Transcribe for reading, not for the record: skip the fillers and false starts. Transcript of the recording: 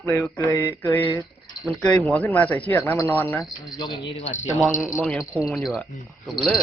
เลยเกยมันเกยหัวขึ้นมาใส่เชือกนะมันนอนนะ ยกอย่างนี้ดีกว่า จะมองเห็นพุงมันอยู่อะตุ่มเลอะ